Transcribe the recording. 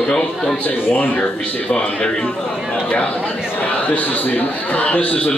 Don't say wander, we say wandering. Yeah. This is the.